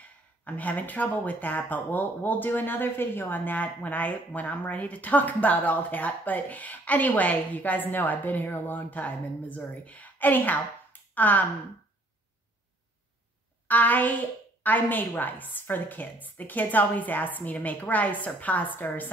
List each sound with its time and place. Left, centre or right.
0.5 s speech: left
13.7 s speech: left